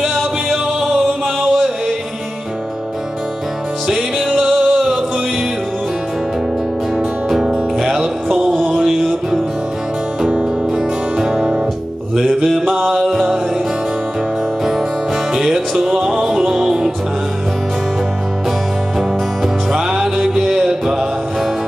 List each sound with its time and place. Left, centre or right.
0.5 s music: centre
3.8 s music: centre
7.0 s music: centre
8.6 s a sound: centre
10.3 s music: centre
12.2 s mantra: centre
13.0 s music: centre
15.3 s music: centre
18.9 s music: centre